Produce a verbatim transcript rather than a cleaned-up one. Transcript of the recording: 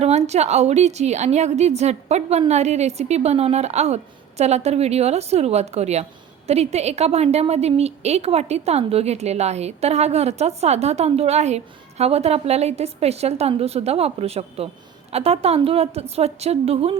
सर्वांच्या आवडीची आणि अगदी झटपट बनणारी रेसिपी बनवणार आहोत. चला तर व्हिडिओला सुरुवात करूया. तर इथे एका भांड्यामध्ये मी एक वाटी तांदूळ घेतलेला आहे. तर हा घरचाच साधा तांदूळ आहे, हवं तर आपल्याला इथे स्पेशल तांदूळसुद्धा वापरू शकतो. आता तांदूळ आता स्वच्छ धुवून.